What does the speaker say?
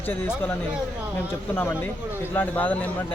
తీసుకోవాలని మేము చెప్తున్నామండి. ఇట్లాంటి బాధలు ఏమంటే.